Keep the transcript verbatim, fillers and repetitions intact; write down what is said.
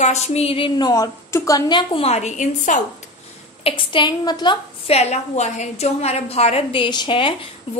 Kashmir in north to Kanyakumari in south. Extend मतलब फैला हुआ है। जो हमारा भारत देश है।